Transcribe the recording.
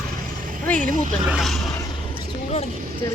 വെയിൽ മൂത്തുണ്ട് കേട്ടോ, ചൂട് തുടങ്ങി.